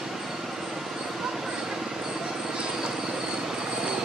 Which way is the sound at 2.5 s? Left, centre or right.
Centre.